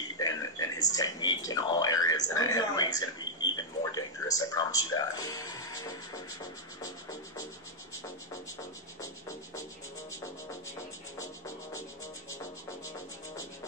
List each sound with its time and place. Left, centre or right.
0.2 s speech: centre
9.0 s music: centre
11.1 s music: centre